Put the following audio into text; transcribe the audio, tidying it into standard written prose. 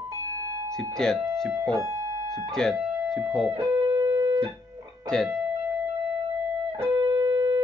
17 16 17 16 17